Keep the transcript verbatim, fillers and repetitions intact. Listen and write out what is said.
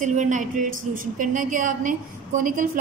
Silver nitrate solution. करना क्या आपने, कोनिकल।